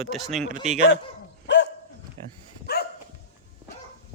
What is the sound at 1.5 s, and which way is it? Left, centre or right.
Dog, left.